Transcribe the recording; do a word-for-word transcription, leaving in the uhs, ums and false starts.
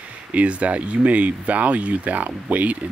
is that you may value that weight and